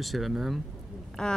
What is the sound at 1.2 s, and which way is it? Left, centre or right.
Speech, centre.